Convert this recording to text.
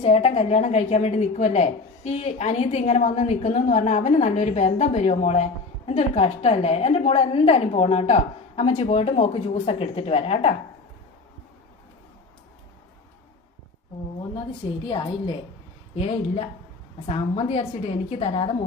ചേട്ടൻ കല്യാണം കഴിക്കാൻ വേണ്ടി നിൽക്കുമല്ലേ? ഈ അനിയത്തി ഇങ്ങനെ വന്ന് നിൽക്കുന്നു പറഞ്ഞാൽ അവന് നല്ലൊരു ബന്ധം വരുമോ മോളെ? എന്തൊരു കഷ്ടമല്ലേ. എന്റെ മോളെ എന്തായാലും പോകണം കേട്ടോ. അമ്മച്ചി പോയിട്ട് മോക്ക് ജ്യൂസൊക്കെ എടുത്തിട്ട് വരാം കേട്ടോ. പോകുന്നത് ശരിയായില്ലേ? ഇല്ല, സമ്മന്തി അരച്ചിട്ട് എനിക്ക് തരാതെ.